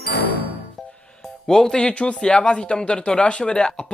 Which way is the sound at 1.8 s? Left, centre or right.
Left.